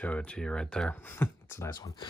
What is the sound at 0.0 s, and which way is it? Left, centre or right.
Speech, centre.